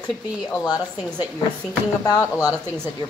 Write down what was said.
Could be a lot of things that you're thinking about, a lot of things that you're